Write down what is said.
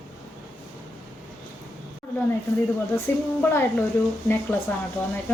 വന്നേക്കുന്നത് ഇതുപോലത്തെ സിമ്പിളായിട്ടുള്ളൊരു നെക്ലസ് ആണ് കേട്ടോ വന്നേക്കുന്നത്.